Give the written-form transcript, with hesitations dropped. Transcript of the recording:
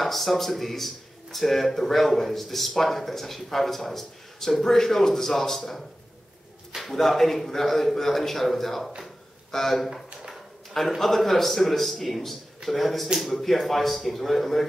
Subsidies to the railways, despite the fact that it's actually privatised. So British Rail was a disaster, without any shadow of a doubt. And other kind of similar schemes. So they had this thing called the PFI schemes. I'm going to